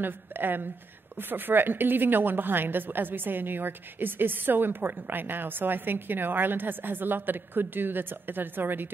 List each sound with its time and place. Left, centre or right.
0.0 s a woman's voice: right